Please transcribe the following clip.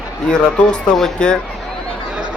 ಈ ರಥೋತ್ಸವಕ್ಕೆ.